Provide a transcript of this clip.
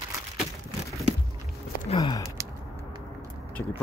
Check your